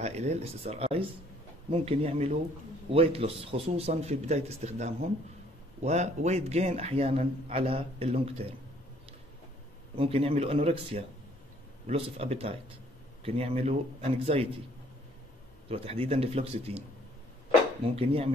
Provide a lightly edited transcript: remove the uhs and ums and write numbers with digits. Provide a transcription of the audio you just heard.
العائلة ال SSRIs ممكن يعملوا weight loss خصوصا في بداية استخدامهم، و weight gain أحيانا على ال long term. ممكن يعملوا anorexia و loss of appetite، ممكن يعملوا anxiety وتحديدا الفلوكسيتين، ممكن يعمل.